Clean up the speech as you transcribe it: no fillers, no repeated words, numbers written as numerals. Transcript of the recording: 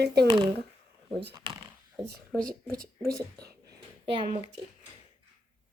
때문인가? 뭐지? 뭐지? 뭐지? 뭐지? 뭐지? 왜 안 먹지?